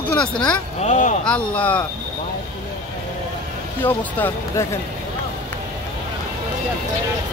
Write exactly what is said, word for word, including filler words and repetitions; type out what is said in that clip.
লোকজন আছে না? আল্লাহ, কি অবস্থা দেখেন।